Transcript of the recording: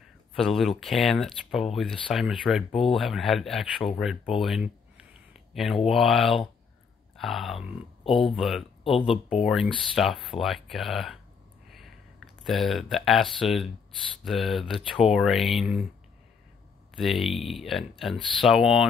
For the little can, that's probably the same as Red Bull. Haven't had actual Red Bull in a while. All the boring stuff like the acids, the taurine, and so on.